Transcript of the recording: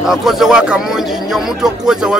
Akoze waka mungi nnyo omuntu okuweza.